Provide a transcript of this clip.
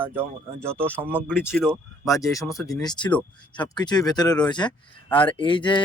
যত সামগ্রী ছিল বা যে সমস্ত জিনিস ছিল সব কিছুই ভেতরে রয়েছে। আর এই যে।